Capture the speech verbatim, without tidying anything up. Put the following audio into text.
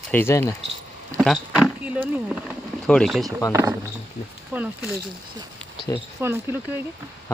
થઈ જાય ને કા? કિલો નહીં હોય. થોડીક હશે, પાંચસો ગ્રામ એટલે. પોણો કિલો જેવું છે. છે. પોણો કિલો કહેવાય કે?